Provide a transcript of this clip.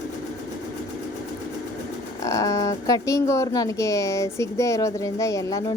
Cutting ಅವ್ರು ನನಗೆ ಸಿಗದೆ ಇರೋದ್ರಿಂದ ಎಲ್ಲನೂ.